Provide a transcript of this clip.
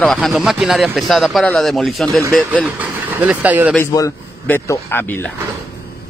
Trabajando maquinaria pesada para la demolición del estadio de béisbol Beto Ávila.